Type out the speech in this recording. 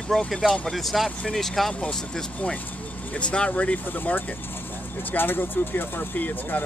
Broken down, but it's not finished compost at this point. It's not ready for the market. It's got to go through PFRP. It's got